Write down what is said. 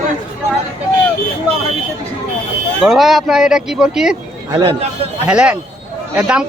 বড় ভাই, আপনার এটা কি বরকি? হেলেন। হেলেন, এর দাম?